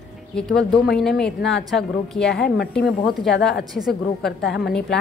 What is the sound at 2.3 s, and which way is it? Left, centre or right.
Speech, left.